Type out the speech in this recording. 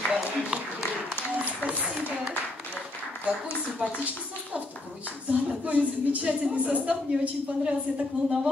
Спасибо. Какой симпатичный состав-то получился. Да, такой замечательный состав, мне очень понравился, я так волновалась.